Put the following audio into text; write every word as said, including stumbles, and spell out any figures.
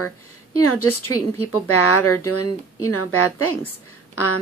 You know, just treating people bad or doing, you know, bad things. Um,